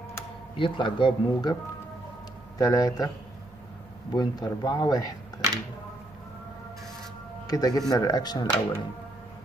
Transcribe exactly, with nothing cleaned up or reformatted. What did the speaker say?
يطلع الجواب موجب تلاتة point أربعة واحد تقريبا. كده جبنا ال reaction الأولاني.